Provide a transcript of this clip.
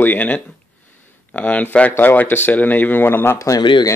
In it. In fact, I like to sit in it even when I'm not playing video games.